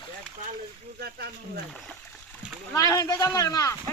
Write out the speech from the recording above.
না, হেনতে জান লাগে না।